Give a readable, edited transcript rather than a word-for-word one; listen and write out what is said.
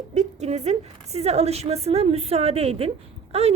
Bitkinizin size alışmasına müsaade edin. Aynı